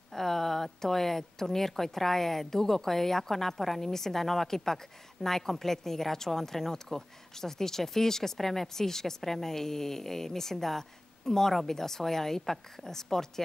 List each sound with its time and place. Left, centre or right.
0.1 s speech: centre